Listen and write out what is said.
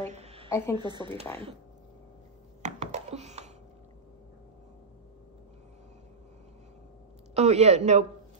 I think this will be fine. Oh yeah, nope.